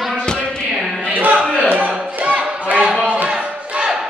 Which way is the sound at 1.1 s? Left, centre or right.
Right.